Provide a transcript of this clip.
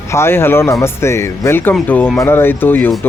Hi, hello, నమస్తే. Welcome to మన రైతు యూట్యూబ్.